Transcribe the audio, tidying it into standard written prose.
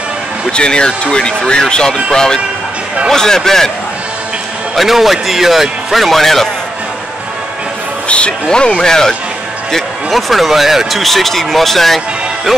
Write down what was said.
Which in here, 283 or something probably. It wasn't that bad. I know, like, the friend of mine had a, one of them had a, one friend of mine had a 260 Mustang.